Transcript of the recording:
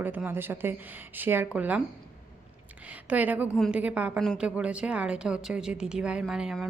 করে তোমাদের সাথে শেয়ার করলাম। তো এই দেখো ঘুম থেকে পাপান উঠে পড়েছে। আর এটা হচ্ছে ওই যে দিদিভাইয়ের, মানে আমার